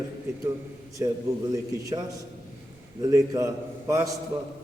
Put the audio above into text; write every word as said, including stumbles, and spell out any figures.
І то це був великий час, велика паства.